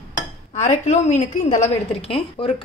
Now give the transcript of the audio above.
அரை கிலோ மீனுக்கு இந்த அளவு எடுத்திருக்கேன். ஒரு